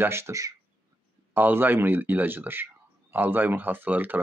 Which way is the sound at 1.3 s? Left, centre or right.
Right.